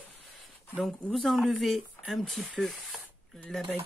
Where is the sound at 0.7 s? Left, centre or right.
Centre.